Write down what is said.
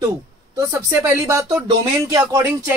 2। तो सबसे पहली बात तो डोमेन के अकॉर्डिंग चेक।